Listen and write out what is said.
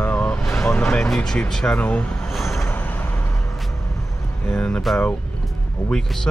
On the main YouTube channel in about a week or so.